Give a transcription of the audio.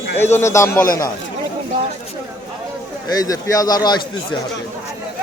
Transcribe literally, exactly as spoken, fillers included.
এই জন্য দাম বলে না। এই যে পেঁয়াজ আরো আসতেছে হাটে।